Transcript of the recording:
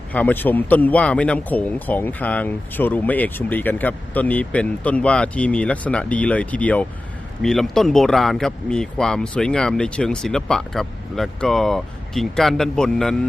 พามาชมต้นว่าแม่น้ำโขงของทางโชว์รูมไม้เอกชลบุรีกันครับ ต้นนี้เป็นต้นว่าที่มีลักษณะดีเลยทีเดียว มีลำต้นโบราณครับ มีความสวยงามในเชิงศิลปะครับ แล้วก็กิ่งก้านด้านบนนั้น